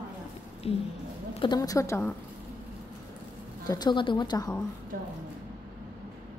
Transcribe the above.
Ừ. Có tôi mất chốt cho. Cho chốt có tôi mất cho họ.